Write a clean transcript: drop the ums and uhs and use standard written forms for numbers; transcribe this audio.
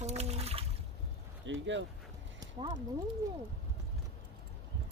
There you go. Stop moving.